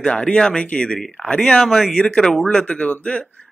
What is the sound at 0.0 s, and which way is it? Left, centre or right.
A man's voice, centre.